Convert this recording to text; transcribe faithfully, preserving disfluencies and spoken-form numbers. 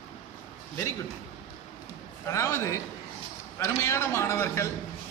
Very good. அதாவது அருமையான மாணவர்கள்.